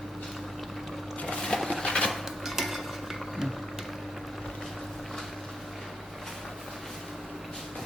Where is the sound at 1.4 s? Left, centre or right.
Centre.